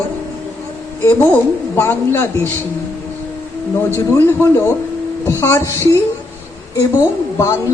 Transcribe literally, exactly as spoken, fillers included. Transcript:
এবং বাংলাদেশি। নজরুল হলো ফার্সি এবং বাংলা।